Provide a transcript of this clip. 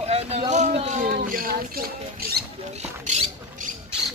Yoko.